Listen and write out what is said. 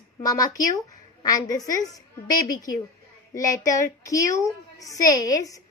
Mama Q and this is baby Q. Letter Q says.